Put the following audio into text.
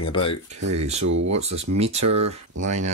About. Okay, so what's this meter line?